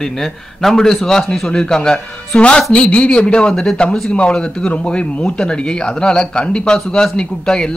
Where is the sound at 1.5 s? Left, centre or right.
Centre.